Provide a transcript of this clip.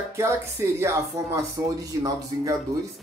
Aquela que seria a formação original dos Vingadores.